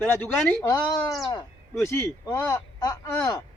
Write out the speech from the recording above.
પેલા જુગાની? હા. ડોશી. હા હા.